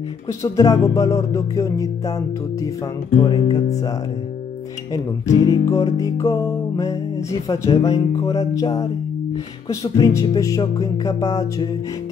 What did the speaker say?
Questo drago balordo che ogni tanto ti fa ancora incazzare e non ti ricordi come si faceva incoraggiare. Questo principe sciocco incapace.